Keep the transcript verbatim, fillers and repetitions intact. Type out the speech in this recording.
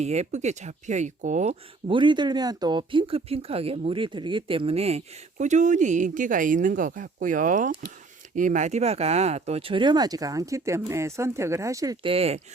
예쁘게 잡혀 있고 물이 들면 또 핑크핑크하게 물이 들기 때문에 꾸준히 인기가 있는 것 같고요. 이 마디바가 또 저렴하지가 않기 때문에 선택을 하실 때.